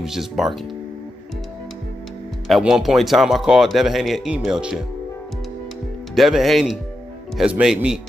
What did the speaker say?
Was just barking. At one point in time, I called Devin Haney an email chimp. Devin Haney has made me